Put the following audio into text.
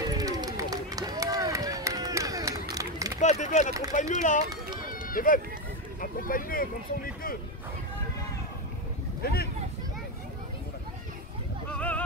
Pas Devin, accompagne-le là. Devin, accompagne-le, comme ça on est deux. Devin.